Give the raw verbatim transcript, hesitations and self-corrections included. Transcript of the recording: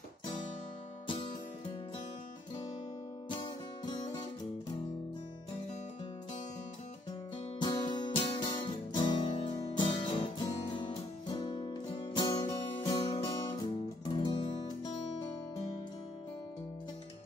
(no speech)